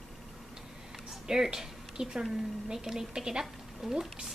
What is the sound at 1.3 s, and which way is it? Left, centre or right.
A woman's voice, centre.